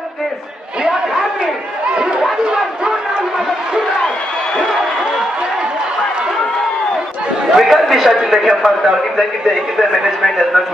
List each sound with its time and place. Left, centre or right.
1.4 s chatter: right
2.4 s crowd: centre
7.5 s a man's voice: centre